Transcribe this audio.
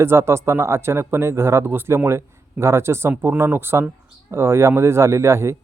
जात असताना अचानकपणे घरात घुसल्यामुळे घराचे संपूर्ण नुकसान यामध्ये झालेले आहे.